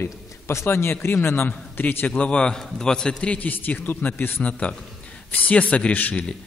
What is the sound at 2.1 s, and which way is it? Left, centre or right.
A man's voice, centre.